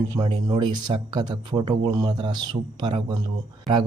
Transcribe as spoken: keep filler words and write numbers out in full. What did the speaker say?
ಮಾಡಿ ನೋಡಿ, ಸಖತ್ತಾಗಿ ಫೋಟೋಗಳು ಮಾತ್ರ ಸೂಪರಾಗಿ ಬಂದವು. ರಾಘ.